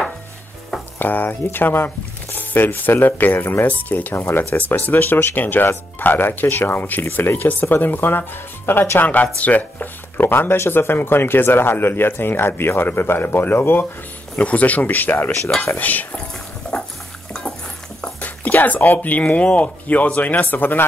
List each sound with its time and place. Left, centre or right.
0.9 s speech: left
4.1 s speech: left
9.0 s speech: left
10.2 s speech: left
14.4 s speech: left
17.3 s stir: centre
18.2 s a sound: left
18.9 s speech: left